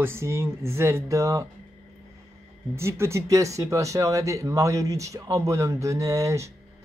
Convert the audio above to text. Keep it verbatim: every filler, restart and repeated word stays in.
Crossing, Zelda. dix petites pièces, c'est pas cher. Regardez, Mario Luigi en bonhomme de neige.